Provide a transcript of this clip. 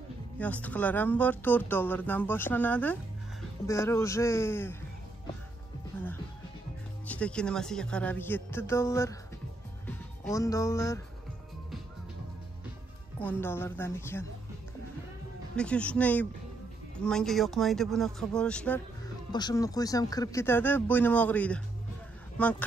Yostiqlar ham bor, 4 dollardan boshlanadi. Bu yeri уже mana ichidagi nimasiga qarab 7 dollar, 10 dollar, 10 dollardan ekan. Lekin shunday menga yoqmaydi bunaqa bo'lishlar. Boshimni qo'ysam kirib ketadi, bo'ynim og'riydi. Man.